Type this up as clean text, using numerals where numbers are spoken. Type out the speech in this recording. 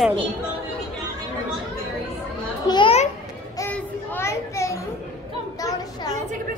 Here is one thing that I want to show.